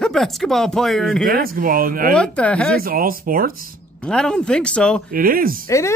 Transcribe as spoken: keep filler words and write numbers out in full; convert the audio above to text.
A basketball player in here. Basketball. In What the heck? Is this all sports? I don't think so. It is. It